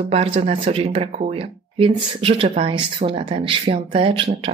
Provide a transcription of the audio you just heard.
Bardzo na co dzień brakuje. Więc życzę Państwu na ten świąteczny czas.